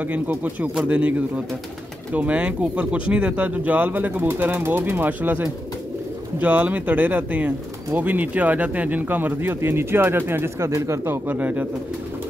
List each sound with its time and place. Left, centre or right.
0.0 s speech: right
2.1 s speech: right
10.7 s speech: right
11.1 s speech: right